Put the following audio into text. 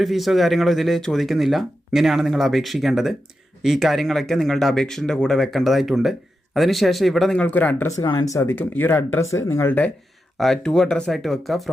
ഫീസോ കാര്യങ്ങളോ ഇതിൽ ചോദിക്കുന്നില്ല. ഇങ്ങനെയാണ് നിങ്ങൾ അപേക്ഷിക്കേണ്ടത്. ഈ കാര്യങ്ങളൊക്കെ നിങ്ങളുടെ അപേക്ഷന്റെ കൂടെ വെക്കേണ്ടതായിട്ടുണ്ട്. അതിനുശേഷം ഇവിടെ നിങ്ങൾക്കൊരു അഡ്രസ്സ് കാണാൻ സാധിക്കും. ഈ ഒരു അഡ്രസ്സ് നിങ്ങളുടെ ടു അഡ്രസ്സായിട്ട് വെക്കുക.